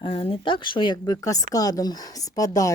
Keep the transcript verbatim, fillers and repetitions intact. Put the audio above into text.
Не так, що якби каскадом спадають.